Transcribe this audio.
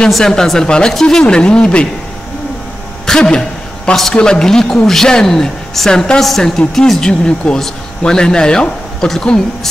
Synthase, elle va l'activer ولا l'inhiber? Très bien. Parce que la glycogène synthase synthétise du glucose. وانا هنايا قلت لكم.